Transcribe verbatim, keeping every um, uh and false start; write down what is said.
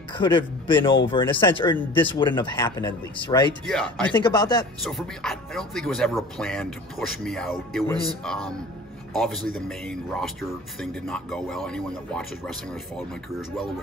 Could have been over in a sense, or this wouldn't have happened at least, right? Yeah. I, You think about that? So for me, I, I don't think it was ever a plan to push me out. It was, mm-hmm. um, obviously the main roster thing did not go well. Anyone that watches wrestling or has followed my career is well aware.